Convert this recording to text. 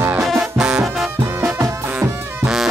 (no speech)